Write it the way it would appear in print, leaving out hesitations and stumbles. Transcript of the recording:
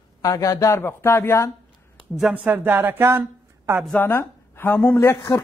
ئاگادار بە قوتابیان، جەمسەردارەکان ئابزانە هەمووم لێک خڕ.